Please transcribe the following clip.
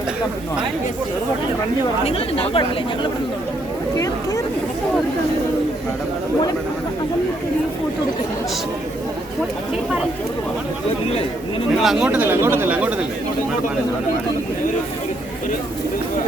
നിങ്ങൾ അങ്ങോട്ട് നില്ല, അങ്ങോട്ട് നില്ല, അങ്ങോട്ട് നില്ല.